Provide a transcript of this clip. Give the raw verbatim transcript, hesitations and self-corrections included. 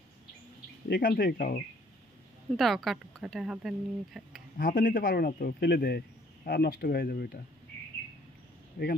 এখান থেকে খাও। দাও, কাটুক, কাটে হাতে নিয়ে খাই। হাতে নিতে পারবে না তো, ফেলে দেয় আর নষ্ট হয়ে যাবে এটা। এখান।